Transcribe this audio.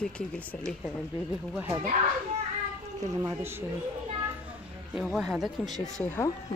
اللي كيجلس عليه ال bébé هو هذا، كاين اللي ما غاديش، هو هذا كيمشي فيها.